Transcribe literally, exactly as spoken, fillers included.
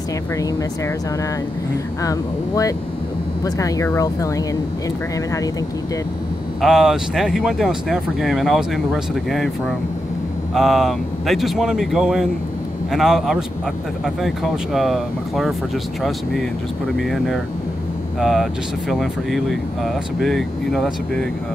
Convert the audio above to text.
Stanford and you missed Arizona. And Mm-hmm. um, what was kind of your role filling in, in for him, and how do you think you did? Uh, Stan, he went down Stanford game, and I was in the rest of the game for him. Um, they just wanted me to go in, and I, I, I, I thank Coach uh, McClure for just trusting me and just putting me in there, uh, just to fill in for Ely. Uh, that's a big, you know, that's a big. Uh,